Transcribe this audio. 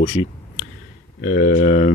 Voci.